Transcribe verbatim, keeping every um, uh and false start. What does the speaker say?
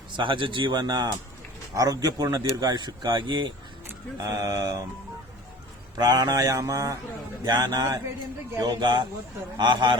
ಸಹಜ ಜೀವನ ಆರೋಗ್ಯಪೂರ್ಣ ದೀರ್ಘಾಯುಷ್ಯಕ್ಕಾಗಿ ಆ, ಪ್ರಾಣಾಯಾಮ, ಧ್ಯಾನ, ಯೋಗ, ಆಹಾರ.